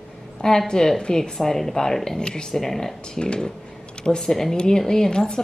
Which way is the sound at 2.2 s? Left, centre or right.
Left.